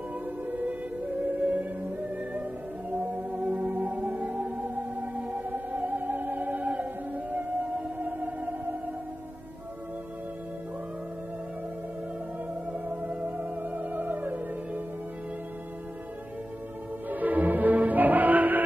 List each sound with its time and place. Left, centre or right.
0.5 s music: right
12.7 s theremin: right
17.1 s music: right